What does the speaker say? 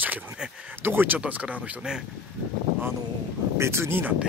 したけどね。どこ行っちゃったんですかね、あの人ね。別になんて。